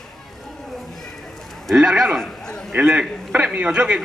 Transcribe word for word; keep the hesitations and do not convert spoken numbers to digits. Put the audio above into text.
Largaron el premio Jockey.